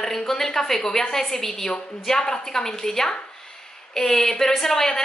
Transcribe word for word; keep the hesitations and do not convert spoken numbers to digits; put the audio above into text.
El Rincón del Café, que os voy a hacer ese vídeo ya, prácticamente ya. Eh, pero ese lo vais a tener.